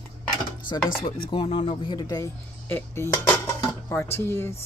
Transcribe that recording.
So that's what was going on over here today at the Bartia's.